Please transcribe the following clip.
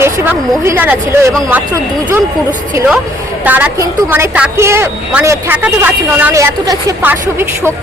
বেশিরভাগ মহিলারা ছিল এবং মাত্র দুজন পুরুষ ছিল। তারা কিন্তু মানে তাকে মানে ঠেকাতে পারছিল না, মানে এতটা সে পাশবিক শক্তি।